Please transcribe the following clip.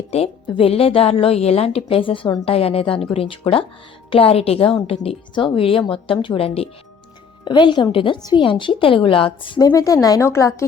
అయితే వెళ్ళే దారిలో ఎలాంటి ప్లేసెస్ ఉంటాయి అనే దాని గురించి కూడా క్లారిటీగా ఉంటుంది. సో వీడియో మొత్తం చూడండి. Welcome to the Sriyanshi Telugu vlogs. మేమైతే 9 o'clockకి.